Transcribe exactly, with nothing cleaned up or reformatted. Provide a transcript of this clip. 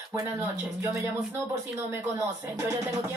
Buenas noches, yo me llamo Snow por si no me conocen. Yo ya tengo tiempo.